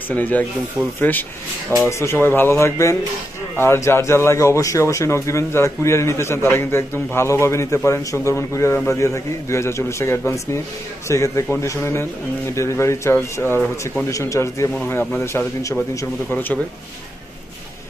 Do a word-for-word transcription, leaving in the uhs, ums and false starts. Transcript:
এই যে একদম full fresh. So সবাই ভালো থাকবেন, আর যার যার লাগে অবশ্যই অবশ্যই নক দিবেন। যারা কুরিয়ারে নিতে চান তারা কিন্তু একদম ভালোভাবে নিতে পারেন। সুন্দরবন কুরিয়ারে আমরা দিয়ে থাকি দুই হাজার চল্লিশ টাকা অ্যাডভান্স নিয়ে। সেক্ষেত্রে কন্ডিশনে নেন, ডেলিভারি চার্জ আর হচ্ছে কন্ডিশন চার্জ দিয়ে মনে হয় আপনাদের সাড়ে তিনশো বা তিনশোর মতো খরচ হবে।